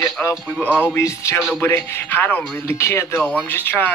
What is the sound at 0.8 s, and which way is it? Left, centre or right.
Speech, left.